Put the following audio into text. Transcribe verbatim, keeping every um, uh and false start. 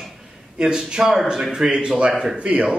It's charge that creates electric field.